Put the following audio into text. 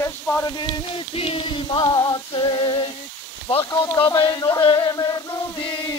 Ես վար լինի դիմացեք, վախկոտ ամեն օր է մեռնում։